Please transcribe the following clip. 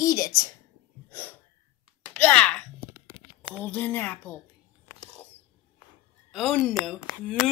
Eat it. Ah! Golden apple. Oh no.